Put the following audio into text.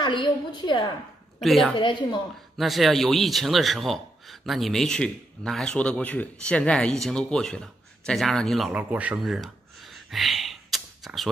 里又不去，对呀，非得去吗？那是呀，有疫情的时候，那你没去，那还说得过去。现在疫情都过去了，再加上你姥姥过生日了，哎，咋说？